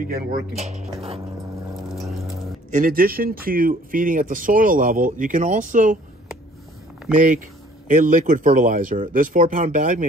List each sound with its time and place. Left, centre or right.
0.0 s speech: right
2.0 s a sound: centre
2.7 s speech: right
7.9 s speech: right